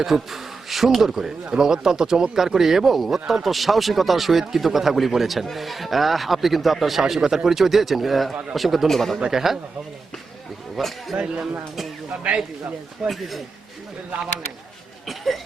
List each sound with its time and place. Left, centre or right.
0.0 s speech: centre
8.9 s speech: centre
9.2 s speech: centre
10.8 s speech: centre
11.1 s speech: right
13.1 s speech: centre
15.0 s speech: centre